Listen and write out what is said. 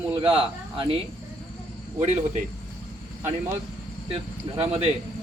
मुलगा आणि वडील होते आणि मग ते घरामध्ये.